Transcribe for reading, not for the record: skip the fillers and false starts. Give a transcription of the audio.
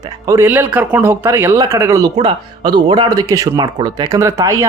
ಅವ್ರು ಎಲ್ಲೆಲ್ಲಿ ಕರ್ಕೊಂಡು ಹೋಗ್ತಾರೆ ಎಲ್ಲ ಕಡೆಗಳಲ್ಲೂ ಕೂಡ ಅದು ಓಡಾಡೋದಕ್ಕೆ ಶುರು ಮಾಡ್ಕೊಳ್ಳುತ್ತೆ. ಯಾಕಂದ್ರೆ ತಾಯಿಯ